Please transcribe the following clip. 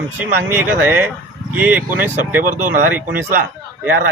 आमची मागणी एकच आहे की 19 सप्टेंबर 2019ला या.